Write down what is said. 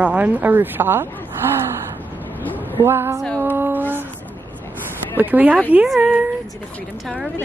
On a rooftop. Wow. So, Look what we have here. You can see the Freedom Tower over